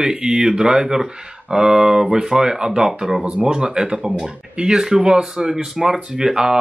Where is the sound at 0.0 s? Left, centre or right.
Right.